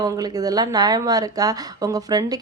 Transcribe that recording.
உங்களுக்கு இதெல்லாம் நியாயமாக இருக்கா? உங்கள் ஃப்ரெண்டு.